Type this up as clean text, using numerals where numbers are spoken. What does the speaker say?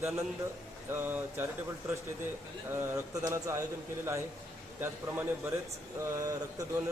Vidyanand charitable trust येथे रक्तदानाचं आयोजन केलेलं आहे. त्याचप्रमाणे बरेच रक्तडोनर.